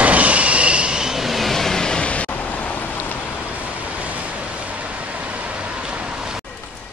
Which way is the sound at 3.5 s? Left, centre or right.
Right.